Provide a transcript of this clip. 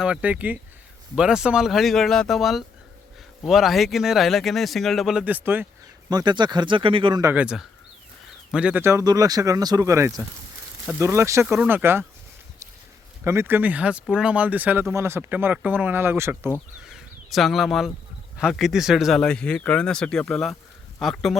वाटते की बराचसा माल खाली गळला, आता माल वर आहे की नाही, राहिला की नाही, सिंगल डबलच दिसतोय. मग त्याचा खर्च कमी करून टाकायचा, म्हणजे त्याच्यावर दुर्लक्ष करणं सुरू करायचं. दुर्लक्ष करू नका. कमीत कमी हाच पूर्ण माल दिसायला तुम्हाला सप्टेंबर ऑक्टोबर महिना लागू शकतो. चांगला माल हा किती सेट झाला हे कळण्यासाठी आपल्याला ऑक्टोबर.